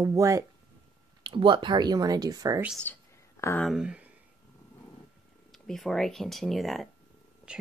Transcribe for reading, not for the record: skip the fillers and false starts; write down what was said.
What part you want to do first. Before I continue that.